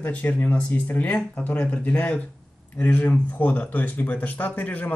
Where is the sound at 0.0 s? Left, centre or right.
Left.